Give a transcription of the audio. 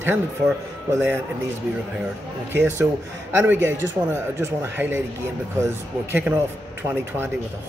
Intended for, well then it needs to be repaired. Okay, so anyway guys, I just want to highlight again, because we're kicking off 2020 with a